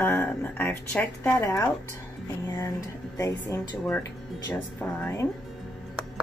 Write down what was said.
I've checked that out and they seem to work just fine.